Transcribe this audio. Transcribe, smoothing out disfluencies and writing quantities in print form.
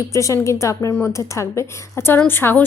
Depression কিন্তু আপনার মধ্যে থাকবে। আর চরম সাহস।